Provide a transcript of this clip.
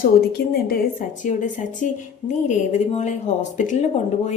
ചോദിക്കുന്നുണ്ട് സച്ചിയോട്, സച്ചി നീ രേവതി മോളെ ഹോസ്പിറ്റലിൽ കൊണ്ടുപോയി.